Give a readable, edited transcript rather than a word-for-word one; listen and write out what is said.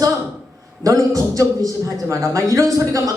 너는 걱정 근심하지 마라. 막 이런 소리가 막.